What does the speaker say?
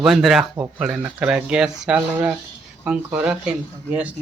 બંધ રાખવો પડે, નકર આ ગેસ ચાલુ રાખ, પંખો રાખીને તો ગેસ.